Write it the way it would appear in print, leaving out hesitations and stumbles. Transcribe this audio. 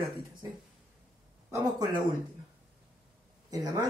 Gatitas, ¿eh? Vamos con la última. En la mano.